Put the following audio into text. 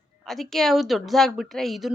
ಅದಕ್ಕೆ ಅವು ದೊಡ್ಡದಾಗ್ಬಿಟ್ರೆ ಇದನ್ನು.